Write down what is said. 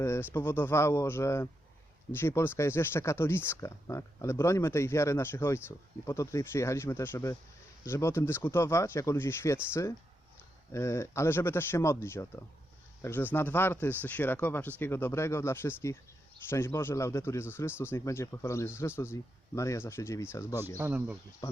Spowodowało, że dzisiaj Polska jest jeszcze katolicka, tak? Ale brońmy tej wiary naszych ojców. I po to tutaj przyjechaliśmy też, żeby o tym dyskutować jako ludzie świeccy, ale żeby też się modlić o to. Także z Nadwarty, z Sierakowa wszystkiego dobrego dla wszystkich. Szczęść Boże, Laudetur Jezus Chrystus, niech będzie pochwalony Jezus Chrystus i Maryja Zawsze Dziewica. Z Bogiem. Z Panem Bogiem.